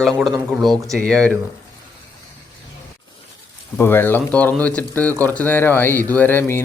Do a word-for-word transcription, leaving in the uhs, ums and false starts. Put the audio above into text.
കൂടെ നമുക്ക് ബ്ലോക്ക് ചെയ്യാമായിരുന്നു. അപ്പോൾ വെള്ളം തുറന്നു വെച്ചിട്ട് കുറച്ച് നേരമായി, ഇതുവരെ മീൻ.